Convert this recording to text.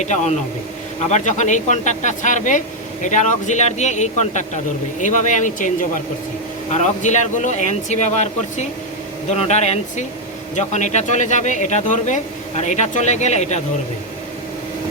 এটা অন হবে। আবার যখন এই কন্ট্যাক্টটা ছাড়বে, এটার অক্সিলার দিয়ে এই কন্ট্যাক্টটা ধরবে। এইভাবে আমি চেঞ্জ ওভার করছি। আর অক্সিলারগুলো এনসি ব্যবহার করছি, দোনোটার এনসি। যখন এটা চলে যাবে এটা ধরবে, আর এটা চলে গেলে এটা ধরবে।